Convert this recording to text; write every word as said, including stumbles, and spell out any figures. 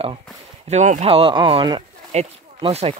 If it won't power on, it's most likely.